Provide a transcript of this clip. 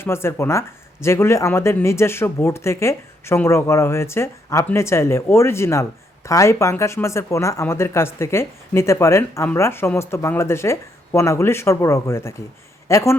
মাছের পোনা, যেগুলি আমাদের নিজস্ব বোট থেকে সংগ্রহ করা হয়েছে। আপনি চাইলে অরিজিনাল থাই পাঙ্গাস মাছের পোনা আমাদের কাছ থেকে নিতে পারেন। আমরা সমস্ত বাংলাদেশে পোনাগুলি সরবরাহ করে থাকি। এখন।